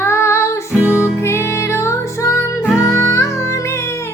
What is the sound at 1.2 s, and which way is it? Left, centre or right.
Music, left.